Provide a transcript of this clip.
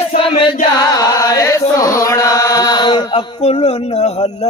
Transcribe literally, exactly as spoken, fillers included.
समझाए सोहणा। अकुल न।